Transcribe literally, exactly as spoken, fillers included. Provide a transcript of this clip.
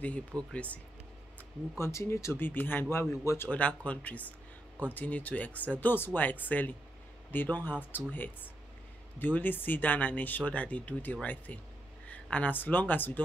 The hypocrisy. We'll continue to be behind while we watch other countries continue to excel. Those who are excelling, they don't have two heads. They only sit down and ensure that they do the right thing. And as long as we don't